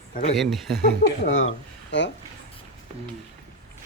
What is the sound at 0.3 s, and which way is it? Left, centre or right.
Speech, centre.